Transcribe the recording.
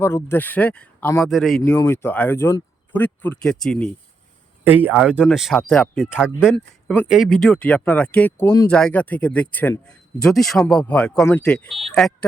উদ্দেশ্যে আমাদের এই নিয়মিত আয়োজন ফরিদপুরকে চিনি, এই আয়োজনের সাথে আপনি থাকবেন এবং এই ভিডিওটি আপনারা কে কোন জায়গা থেকে দেখছেন যদি সম্ভব হয় কমেন্টে একটা।